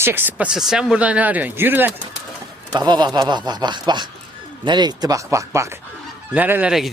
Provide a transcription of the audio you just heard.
Eşek sıpası, sen burada ne arıyorsun? Yürü lan. Bak bak bak bak bak bak bak. Nereye gitti, bak bak bak. Nerelere gidiyor?